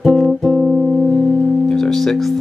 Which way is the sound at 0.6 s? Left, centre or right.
Right.